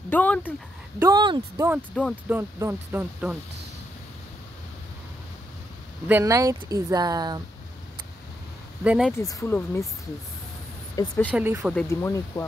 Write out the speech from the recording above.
Don't, don't, don't, don't, don't, don't, don't, don't. The night is full of mysteries, especially for the demonic world.